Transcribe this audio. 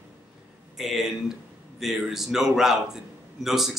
And there is no route that no